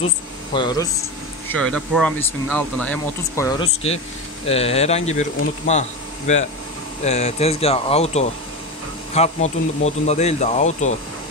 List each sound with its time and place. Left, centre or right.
0.0 s speech: centre
1.5 s speech: centre
4.5 s speech: left